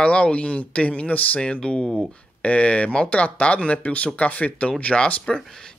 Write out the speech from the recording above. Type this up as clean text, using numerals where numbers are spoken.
A Lauline termina sendo maltratada, né, pelo seu cafetão Jasper.